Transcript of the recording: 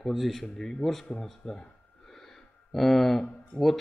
Вот здесь вот Девятигорск у нас, да. Вот.